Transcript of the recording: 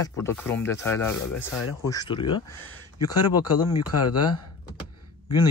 Burada krom detaylarla vesaire hoş duruyor. Yukarı bakalım. Yukarıda gün